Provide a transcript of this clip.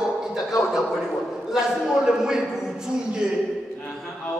Itakaonyakuliwa. Lazima ule mwili tuuchunge. Aha.